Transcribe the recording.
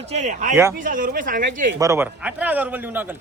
हा. 21,000 रुपये सांगायचे. 18,000 रुपये देऊन टाकल.